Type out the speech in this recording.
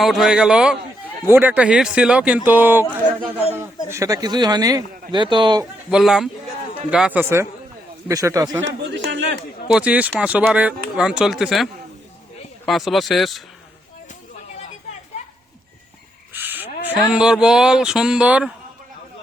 Out হয়ে গেল। Good একটা হিট ছিল, কিন্তু সেটা কিছুই হয়নি, যেহেতু বললাম গাছ আছে, বিষয়টা আছে। 25, 5 ওভারের রান চলতেছে, 5 ওভার শেষ। সুন্দর বল, সুন্দর।